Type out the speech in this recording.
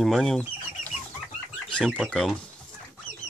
Внимание. Всем пока.